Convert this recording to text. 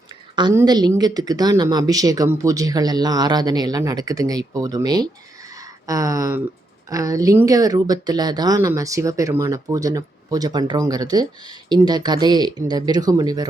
அந்த லிங்கத்துக்கு தான் நம்ம அபிஷேகம், பூஜைகள் எல்லாம், ஆராதனை எல்லாம் நடக்குதுங்க இப்போதுமே. லிங்க ரூபத்தில் தான் நம்ம சிவபெருமானை பூஜை பண்ணுறோங்கிறது இந்த கதையை இந்த பிருகு முனிவர்.